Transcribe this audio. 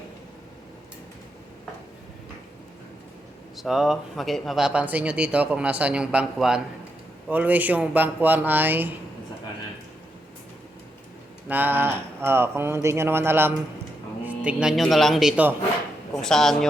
So, mapapansin nyo dito kung nasaan yung bank 1. Always yung bank 1 ay Sa kanan. Na, oh, kung hindi nyo naman alam, tignan nyo na lang dito kung saan.